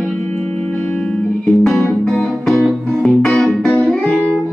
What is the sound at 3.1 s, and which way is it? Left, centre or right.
Organ, centre.